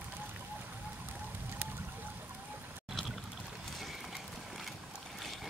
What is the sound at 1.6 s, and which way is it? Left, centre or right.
Vehicle, right.